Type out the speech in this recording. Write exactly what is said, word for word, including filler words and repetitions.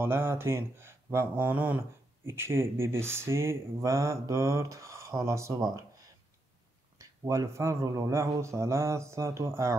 Və onun iki bibisi və dörd xalası var. Vəl-fəzlu lehu thalathatu.